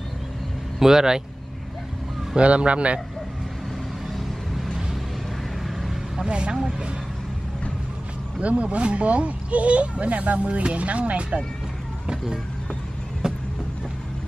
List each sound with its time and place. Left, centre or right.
0.7 s speech: centre
2.3 s speech: right
5.6 s vehicle: centre
6.2 s speech: right
8.4 s speech: right
13.2 s vehicle: right